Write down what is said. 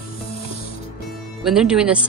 When they're doing this